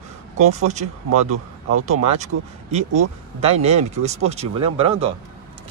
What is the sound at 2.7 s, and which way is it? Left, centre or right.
Speech, centre.